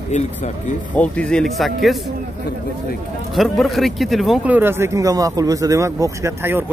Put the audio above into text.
58 658 41 42. 41 42 telefon qilaverasizlar kimga ma'qul bo'lsa, demak boqishga tayyor.